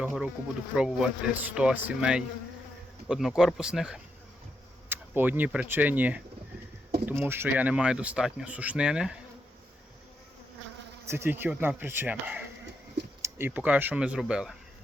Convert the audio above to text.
Цього року буду пробувати 100 сімей однокорпусних. По одній причині, тому що я не маю достатньо сушнини. Це тільки одна причина. І покажу, що ми зробили.